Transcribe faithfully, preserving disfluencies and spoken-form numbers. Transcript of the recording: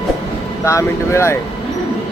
दहा मिनिट वेळ आहे.